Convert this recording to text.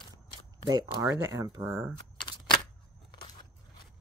They are the Emperor.